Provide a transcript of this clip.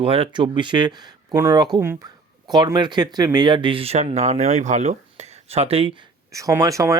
2024-এ কোনো রকম কর্মের ক্ষেত্রে মেজর ডিসিশান না নেওয়াই ভালো। সাথেই সময় সময়।